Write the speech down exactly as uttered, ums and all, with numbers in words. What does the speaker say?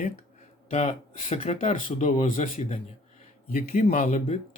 Та секретар судового засідання, які мали би.